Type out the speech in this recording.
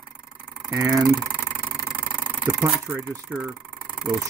and the punch register will